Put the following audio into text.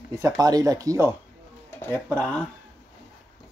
Esse aparelho aqui, ó, é pra